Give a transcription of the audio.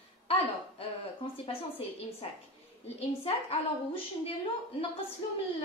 Alors constipation, c'est الإمساك. الإمساك، alors واش ندير له؟ نقص له من.